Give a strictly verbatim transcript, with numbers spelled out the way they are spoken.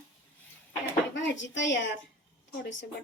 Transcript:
आपली भाजी तयार. थोडेसे.